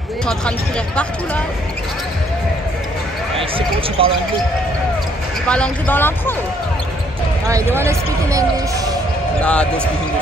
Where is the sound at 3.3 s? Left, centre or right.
Centre.